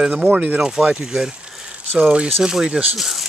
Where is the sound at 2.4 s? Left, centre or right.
Centre.